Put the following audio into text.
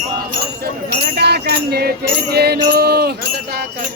మొదట కన్నే తెరిచేను.